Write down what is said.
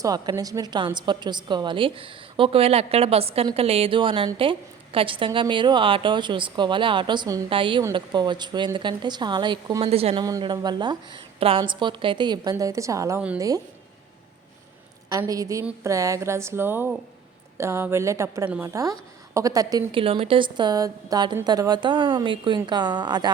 So అక్కడి నుంచి మీరు ట్రాన్స్పోర్ట్ చూసుకోవాలి. ఒకవేళ అక్కడ బస్ కనుక లేదు అని అంటే ఖచ్చితంగా మీరు ఆటో చూసుకోవాలి. ఆటోస్ ఉంటాయి, ఉండకపోవచ్చు. ఎందుకంటే చాలా ఎక్కువ మంది జనం ఉండడం వల్ల ట్రాన్స్పోర్ట్కి అయితే ఇబ్బంది అయితే చాలా ఉంది. అండ్ ఇది ప్రయాగ్రాజ్లో వెళ్ళేటప్పుడు అనమాట. ఒక 13 కిలోమీటర్స్ దాటిన తర్వాత మీకు ఇంకా అది.